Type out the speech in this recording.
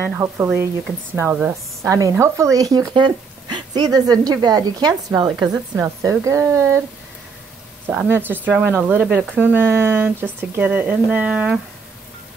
And hopefully you can smell this. I mean, hopefully you can see this, and too bad you can't smell it because it smells so good. So I'm going to just throw in a little bit of cumin just to get it in there.